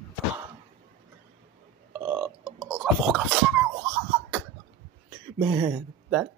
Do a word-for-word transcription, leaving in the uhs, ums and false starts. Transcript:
Uh, I woke up seven o'clock. Man, that.